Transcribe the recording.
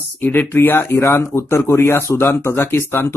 Eritrea, Iran, Uttar Korea, Sudan, Tajikistan.